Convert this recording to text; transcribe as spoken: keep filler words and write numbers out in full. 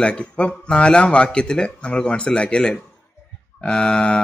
അപ്പം നാലാം വാക്യത്തിൽ നമ്മൾ മനസ്സിലാക്കി അല്ലേ?